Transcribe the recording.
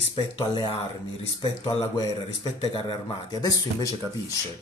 Rispetto alle armi, rispetto alla guerra, rispetto ai carri armati. Adesso invece capisce.